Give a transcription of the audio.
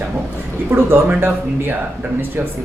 ఇప్పుడు Government of India, Ministry of